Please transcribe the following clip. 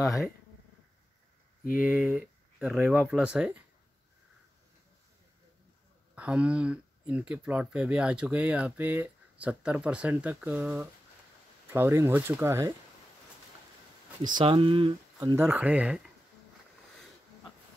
है। ये रेवा प्लस है। हम इनके प्लॉट पे भी आ चुके हैं। यहाँ पे 70% तक फ्लावरिंग हो चुका है। किसान अंदर खड़े हैं।